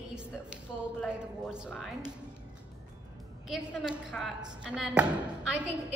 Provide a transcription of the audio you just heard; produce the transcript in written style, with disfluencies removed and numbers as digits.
Leaves that fall below the waterline. Give them a cut, and then I think